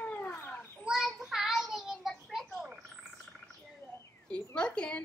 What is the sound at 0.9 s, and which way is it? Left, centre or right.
Child singing, centre.